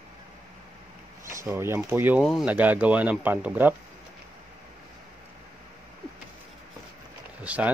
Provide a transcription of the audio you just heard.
So, yan po yung nagagawa ng pantograph. So, sana